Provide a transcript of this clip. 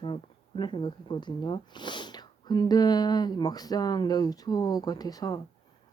그런 생각했거든요. 근데 막상 내가 유튜버가 돼서.